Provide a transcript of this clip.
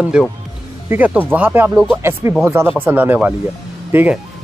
बंदे हो, ठीक है, तो वहाँ पे आप लोगों को SP बहुत ज़्यादा पसंद आने वाली है, ठीक है।